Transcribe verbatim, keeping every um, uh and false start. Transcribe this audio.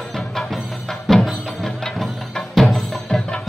(no speech)